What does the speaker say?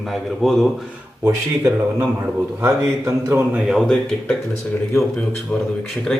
ಆಗಿರ್ಬೋದು, ವಶೀಕರಣವನ್ನು ಮಾಡ್ಬೋದು. ಹಾಗೆ ಈ ತಂತ್ರವನ್ನು ಯಾವುದೇ ಕೆಟ್ಟ ಕೆಲಸಗಳಿಗೆ ಉಪಯೋಗಿಸಬಾರದು ವೀಕ್ಷಕರೇ.